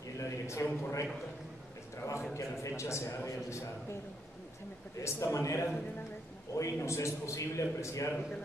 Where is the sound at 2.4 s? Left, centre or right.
Left.